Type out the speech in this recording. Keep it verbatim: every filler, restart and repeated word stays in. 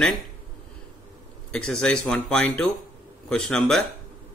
Exercise one point two, question number.